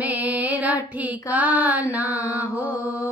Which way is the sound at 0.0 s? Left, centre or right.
Centre.